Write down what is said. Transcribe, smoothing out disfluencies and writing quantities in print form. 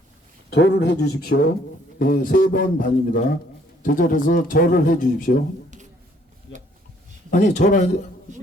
절을 해 주십시오. 네, 3번 반입니다. 제자리에서 절을 해 주십시오. 아니, 절.